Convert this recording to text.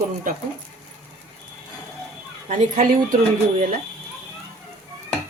करून टाकू आणि खाली उतरून घेऊ याला.